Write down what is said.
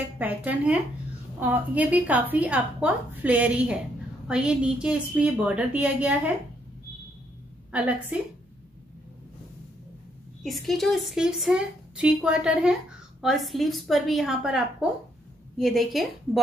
Pattern है और ये भी काफ़ी आपको फ्लेयरी है और ये नीचे इसमें ये बॉर्डर दिया गया है अलग से। इसकी जो स्लीव्स हैं 3/4 है और स्लीव्स पर भी यहाँ पर आपको ये देखिए।